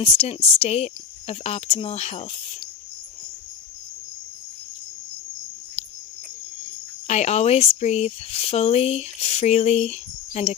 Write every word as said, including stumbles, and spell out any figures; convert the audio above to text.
Constant state of optimal health. I always breathe fully, freely, and